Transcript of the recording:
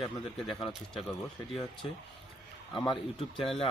আপনাদেরকে দেখানোর চেষ্টা করব, সেটি হচ্ছে আমার ইউটিউব চ্যানেলে।